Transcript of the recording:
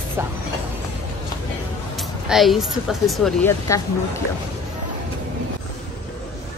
É isso, pra assessoria do carrinho aqui, ó.